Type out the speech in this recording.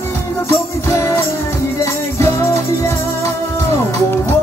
二度と見せないで。 Go.